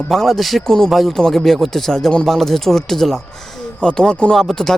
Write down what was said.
বাংলাদেশে কোনো ভাই যদি তোমাকে বিয়ে করতে চায়, যেমন বাংলাদেশের 64 জেলা, তোমার কোনো আপত্তি থাকবে?